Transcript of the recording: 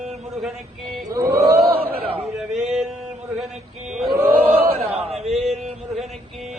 முருகனுக்கு, வீரவேல் முருகனுக்கு, ஞானவேல் முருகனுக்கு.